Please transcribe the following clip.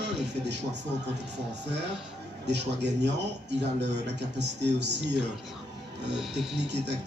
Il fait des choix forts quand il faut en faire, des choix gagnants. Il a la capacité aussi technique et tactique.